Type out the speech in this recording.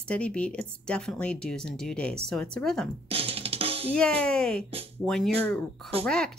Steady beat, it's definitely do's and due days, so it's a rhythm. Yay! When you're correct,